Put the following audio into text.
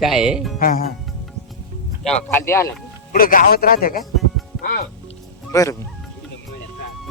काय आहे? हा हा. तेव्हा खाली आला. कुठं गावात राहते का? हा. बरं बरं.